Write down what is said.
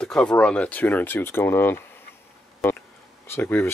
The cover on that tuner and see what's going on. Looks like we have a